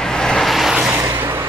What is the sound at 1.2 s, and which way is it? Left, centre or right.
Vehicle, right.